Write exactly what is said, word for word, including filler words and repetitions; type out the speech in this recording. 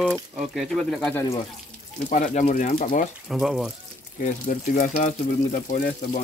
Oke, coba tidak kaca nih bos. Ini padat jamurnya, nampak bos? Nampak bos. Oke, seperti biasa sebelum kita poles, kita buang.